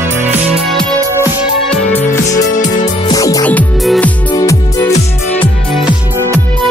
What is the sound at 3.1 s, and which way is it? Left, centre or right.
Music, centre.